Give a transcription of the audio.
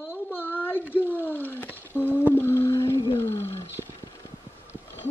Oh my gosh. Oh my gosh.